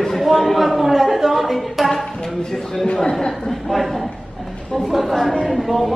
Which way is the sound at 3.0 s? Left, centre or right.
Centre.